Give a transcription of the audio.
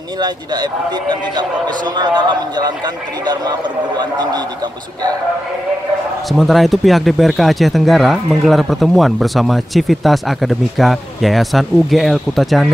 Dinilai tidak efektif dan tidak profesional dalam menjalankan tridharma perguruan tinggi di kampus UGL. Sementara itu pihak DPRK Aceh Tenggara menggelar pertemuan bersama Civitas Akademika Yayasan UGL Kutacane.